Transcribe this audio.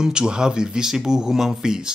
To have a visible human face.